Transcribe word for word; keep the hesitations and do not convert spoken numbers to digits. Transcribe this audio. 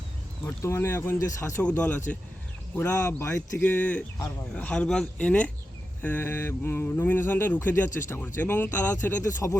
বর্তমানে এখন যে শাসক দল আছে, ওরা বাইরে থেকে হারবার এনে নমিনেশনটা রুখে দেওয়ার চেষ্টা করছে এবং তারা সেটাতে সফল।